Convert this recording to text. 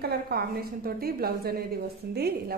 Colour combination తోటి blouse అనేది వస్తుంది. ఇలా.